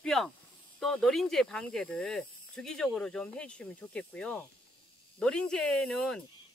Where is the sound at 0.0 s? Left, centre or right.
Centre.